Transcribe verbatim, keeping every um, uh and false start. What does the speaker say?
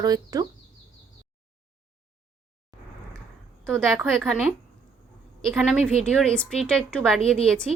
একটু। তো দেখো এখানে এখানে আমি ভিডিওর স্পিডটা একটু বাড়িয়ে দিয়েছি।